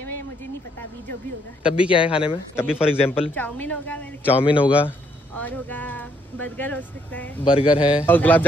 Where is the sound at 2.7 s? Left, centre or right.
Centre.